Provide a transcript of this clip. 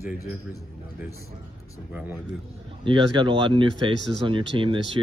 Jeffries, and that's what I want to do. You guys got a lot of new faces on your team this year.